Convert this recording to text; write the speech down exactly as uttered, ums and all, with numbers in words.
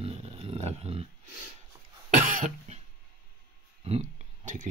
eleven. Take